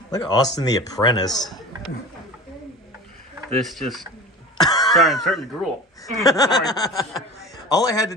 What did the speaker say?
Look at Austin the Apprentice. This just... Sorry, I'm starting to drool. Sorry. All I had to